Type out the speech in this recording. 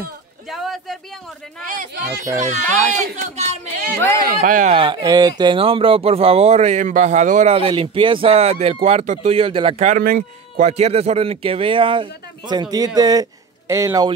Ya voy a ser bien ordenada. Eso, Okay. Eso, Carmen. Vaya, te nombro, por favor, embajadora de limpieza del cuarto tuyo, el de la Carmen. Cualquier desorden que vea, sentite en la obligación.